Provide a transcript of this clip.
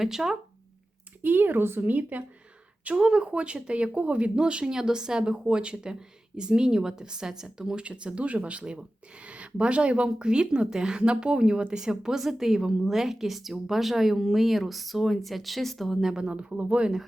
Меча і розуміти, чого ви хочете, якого відношення до себе хочете, і змінювати все це, тому що це дуже важливо. Бажаю вам квітнути, наповнюватися позитивом, легкістю, бажаю миру, сонця, чистого неба над головою. Нехай